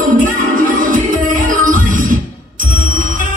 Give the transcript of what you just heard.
Got. People.